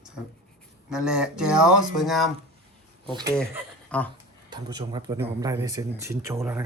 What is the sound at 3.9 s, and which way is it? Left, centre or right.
Speech, centre.